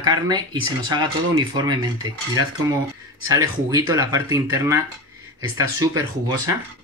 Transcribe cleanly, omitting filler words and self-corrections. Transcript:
Carne y se nos haga todo uniformemente. Mirad cómo sale juguito, la parte interna está súper jugosa.